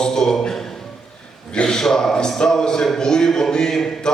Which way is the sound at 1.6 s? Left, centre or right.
Centre.